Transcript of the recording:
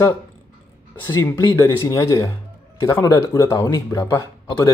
Simply dari sini aja ya. Kita kan udah tahu nih berapa, atau dari